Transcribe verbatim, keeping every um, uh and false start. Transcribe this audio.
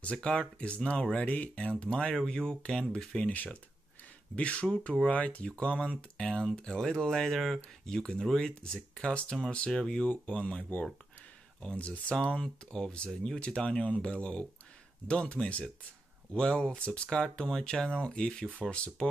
The card is now ready and my review can be finished. Be sure to write your comment, and a little later you can read the customer's review on my work, on the sound of the new titanium below. Don't miss it. Well, subscribe to my channel if you for support.